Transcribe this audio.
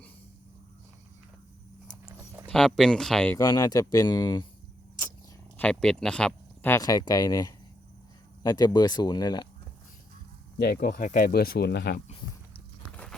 ถ้าเป็นไข่ก็น่าจะเป็น ไข่เป็ดนะครับ ถ้าไข่ไก่เนี่ย น่าจะเบอร์0เลยแหละ ใหญ่ก็ไข่ไก่เบอร์0นะครับ